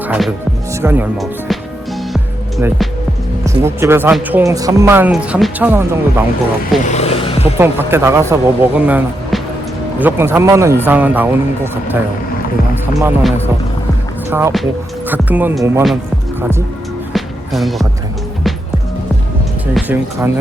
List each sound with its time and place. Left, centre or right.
0.1 s speech: centre
2.1 s music: centre
3.4 s speech: centre
6.8 s vehicle: centre
7.6 s speech: centre
13.0 s speech: centre
17.2 s music: centre
19.7 s speech: centre